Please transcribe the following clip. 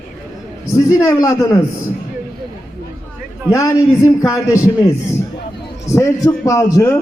Sizin evladınız, yani bizim kardeşimiz Selçuk Balcı.